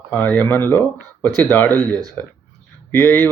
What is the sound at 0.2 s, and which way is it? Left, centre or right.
Speech, left.